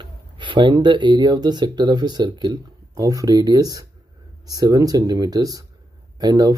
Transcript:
Find the area of the sector of a circle of radius 7 centimeters and of